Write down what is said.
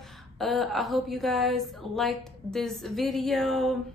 I hope you guys liked this video.